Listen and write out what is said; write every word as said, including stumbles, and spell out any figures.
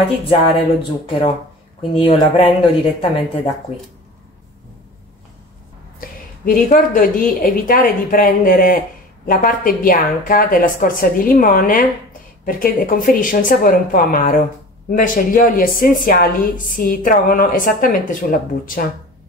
Aromatizzare lo zucchero, quindi io la prendo direttamente da qui. Vi ricordo di evitare di prendere la parte bianca della scorza di limone perché conferisce un sapore un po' amaro. Invece gli oli essenziali si trovano esattamente sulla buccia.